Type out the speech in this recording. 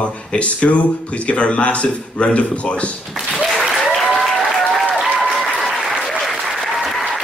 At school. Please give her a massive round of applause.